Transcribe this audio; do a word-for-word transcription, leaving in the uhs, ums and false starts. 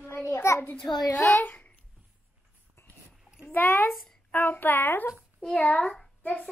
Ready on the toilet. Here, there's our bed. Yeah. This